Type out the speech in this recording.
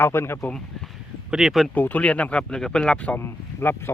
าวเพิ่นครับผม พอดีเพิ่นปลูกทุเรียนนํครับแล้วก็เพิ่นรับซ่อม